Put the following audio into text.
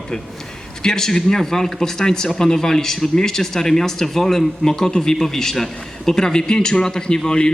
W pierwszych dniach walk powstańcy opanowali Śródmieście, Stare Miasto, Wolę, Mokotów i Powiśle. Po prawie 5 latach niewoli.